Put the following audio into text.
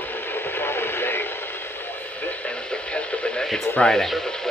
It's Friday.